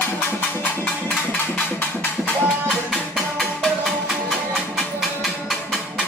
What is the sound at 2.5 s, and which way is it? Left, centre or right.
Music, centre.